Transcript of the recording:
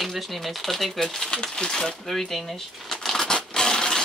English name is, but they're good. It's good stuff. Very Danish.